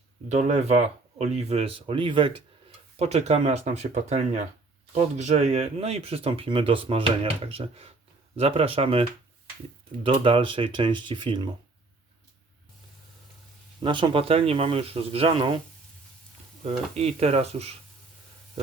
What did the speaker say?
Dolewa oliwy z oliwek. Poczekamy, aż nam się patelnia podgrzeje, no i przystąpimy do smażenia. Także zapraszamy do dalszej części filmu. Naszą patelnię mamy już rozgrzaną i teraz już